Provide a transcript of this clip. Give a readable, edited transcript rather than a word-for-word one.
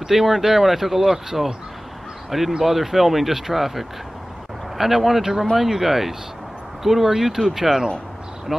But they weren't there when I took a look, so I didn't bother filming, just traffic. And I wanted to remind you guys, go to our YouTube channel. And